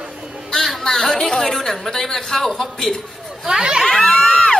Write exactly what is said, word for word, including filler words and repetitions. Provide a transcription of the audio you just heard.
อ่ะมา เออนี่เคยดูหนังมาตอนนี้มันจะเข้าฮอบบิท